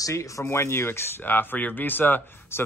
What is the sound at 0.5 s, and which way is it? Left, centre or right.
Speech, left.